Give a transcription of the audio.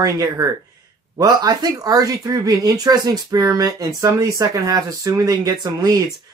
And get hurt. Well, I think RG3 would be an interesting experiment in some of these second halves, assuming they can get some leads.